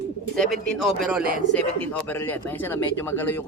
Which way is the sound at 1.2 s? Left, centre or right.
Right.